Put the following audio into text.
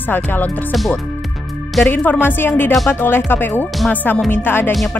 Asal calon tersebut. Dari informasi yang didapat oleh KPU, massa meminta adanya